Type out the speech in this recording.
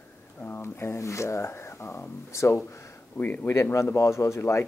So we didn't run the ball as well as we'd like.